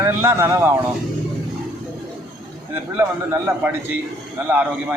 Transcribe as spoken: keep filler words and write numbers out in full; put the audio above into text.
எல்லாம் நனவாகணும். இந்த பிள்ளை வந்து நல்லா படித்து நல்லா ஆரோக்கியமாக.